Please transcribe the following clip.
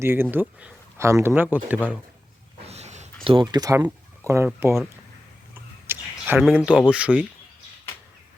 দিয়ে কিন্তু ফার্ম তোমরা করতে পারো। তো একটি ফার্ম করার পর ফার্মে কিন্তু অবশ্যই।